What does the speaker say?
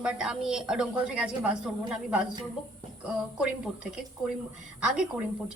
But আমি ডোমকল থেকে আজকে বাস ধরবো না, আমি বাস ধরবো করিমপুর থেকে। আগে করিমপুর।